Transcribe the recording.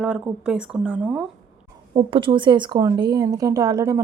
వరకు ఉప్పు వేసుకున్నాను. ఉప్పు చూసి వేసుకోండి, ఎందుకంటే ఆల్రెడీ.